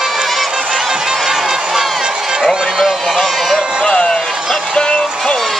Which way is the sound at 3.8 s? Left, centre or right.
Left.